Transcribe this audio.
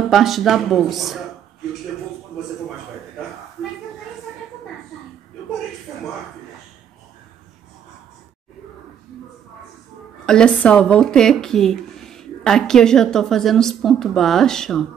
A parte da bolsa. Eu te devolvo quando você for mais velha, tá? Mas eu parei só pra fumar, pai. Eu parei de fumar, filha. Olha só, voltei aqui. Aqui eu já tô fazendo os pontos baixos, ó.